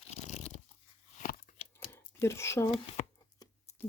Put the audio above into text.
Pierwsza.